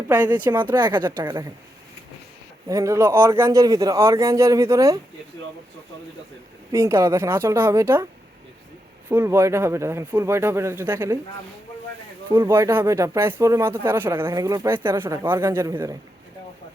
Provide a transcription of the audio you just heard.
Price দিচ্ছি মাত্র 1000 টাকা। দেখেন, দেখেন এটা হলো অর্গানজার ভিতরে, অর্গানজার ভিতরে পিঙ্ক কালার। দেখেন আঁচলটা হবে এটা, ফুল বয়টা হবে এটা। দেখেন ফুল বয়টা হবে এটা, একটু দেখালি, ফুল বয়টা হবে এটা। প্রাইস পড়বে মাত্র 1300 টাকা। দেখেন এগুলোর প্রাইস 1300 টাকা অর্গানজার ভিতরে।